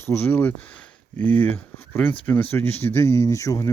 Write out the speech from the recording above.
Служили. І, в принципі, на сьогоднішній день їй нічого не.